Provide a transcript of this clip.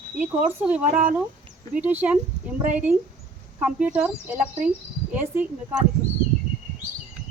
ఈ course వివరాలు: beautician, embroidering, computer, electric, AC mechanic.